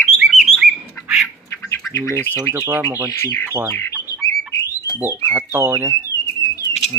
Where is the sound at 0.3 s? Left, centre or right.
Centre.